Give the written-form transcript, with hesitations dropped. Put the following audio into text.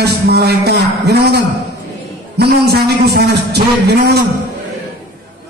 Malaikat, nggih ngoten. Menungsa niku sanes jin, nggih ngoten.